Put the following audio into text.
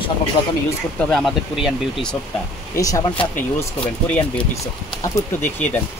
সর্বপ্রথম ইউজ করতে হবে আমাদের কোরিয়ান বিউটি সোপটা। এই সাবানটা আপনি ইউজ করবেন, Korean beauty soap. আপু একটু দেখিয়ে দেন।